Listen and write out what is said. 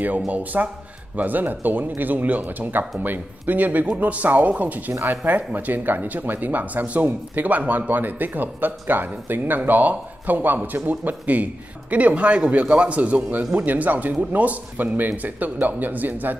Nhiều màu sắc và rất là tốn những cái dung lượng ở trong cặp của mình. Tuy nhiên với GoodNotes 6, không chỉ trên iPad mà trên cả những chiếc máy tính bảng Samsung thì các bạn hoàn toàn thể tích hợp tất cả những tính năng đó thông qua một chiếc bút bất kỳ. Cái điểm hay của việc các bạn sử dụng bút nhấn dòng trên GoodNotes, phần mềm sẽ tự động nhận diện ra.